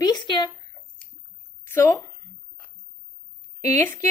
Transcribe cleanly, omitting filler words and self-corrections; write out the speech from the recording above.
P square. So A square.